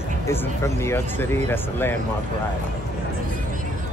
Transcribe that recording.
Isn't from New York City, that's a landmark ride.